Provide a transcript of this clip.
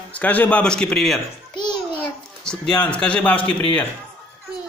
Скажи бабушке привет. Привет. Диан, скажи бабушке привет.